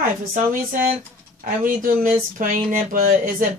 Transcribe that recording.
For some reason, I really do miss playing it, but is it